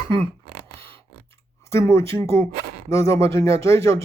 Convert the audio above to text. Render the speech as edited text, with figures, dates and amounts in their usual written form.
W tym odcinku. Do zobaczenia. Cześć.